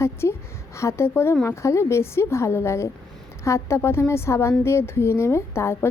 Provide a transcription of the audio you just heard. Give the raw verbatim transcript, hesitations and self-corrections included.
হাতে করে মাখালে বেশি ভালো লাগে। হাতটা প্রথমে সাবান দিয়ে ধুয়ে নেবে, তারপর।